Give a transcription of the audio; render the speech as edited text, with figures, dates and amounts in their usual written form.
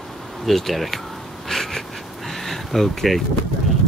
There's Derek. Okay.